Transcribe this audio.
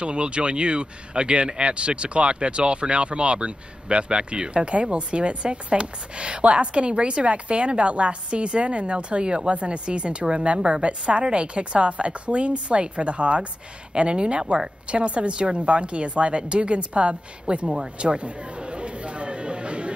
And we'll join you again at 6 o'clock. That's all for now from Auburn. Beth, back to you. Okay, we'll see you at 6. Thanks. Well, ask any Razorback fan about last season, and they'll tell you it wasn't a season to remember. But Saturday kicks off a clean slate for the Hogs and a new network. Channel 7's Jordan Bontke is live at Dugan's Pub with more. Jordan.